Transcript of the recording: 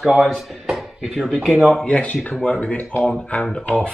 Guys, if you're a beginner, yes, you can work with it on and off.